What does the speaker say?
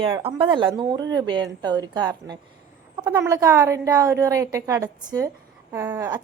50അല്ല 100 രൂപയാണ് കേട്ടോ ഒരു കാറിന്. അപ്പോൾ നമ്മൾ കാറിന്റെ ആ ഒരു റേറ്റൊക്കെ അടച്ച്.